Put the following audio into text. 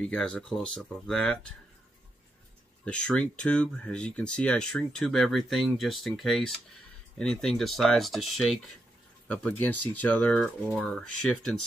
You guys a close-up of that. The Shrinktube, as you can see, I shrink tube everything just in case anything decides to shake up against each other or shift in